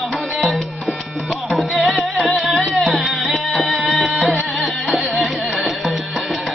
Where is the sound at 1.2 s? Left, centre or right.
Centre.